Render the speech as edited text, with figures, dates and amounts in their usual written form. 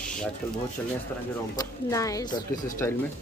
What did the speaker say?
आजकल बहुत चल रहे हैं इस तरह के romper. Nice. Turkish style में।